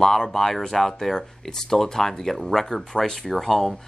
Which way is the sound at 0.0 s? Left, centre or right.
Centre.